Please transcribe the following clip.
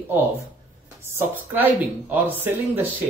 Of subscribing or selling the share.